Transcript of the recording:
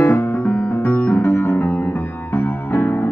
(no speech)